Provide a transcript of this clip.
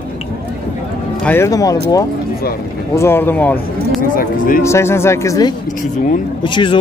Qayerda moli bu? G'uzorda moli. 88lik 88lik 310 310.